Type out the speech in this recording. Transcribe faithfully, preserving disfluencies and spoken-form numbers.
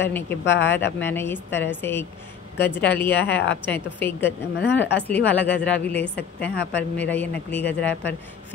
करने के बाद अब मैंने इस तरह से एक गजरा लिया है। आप चाहें तो फेक मतलब असली वाला गजरा भी ले सकते हैं, पर मेरा ये नकली गजरा है, पर।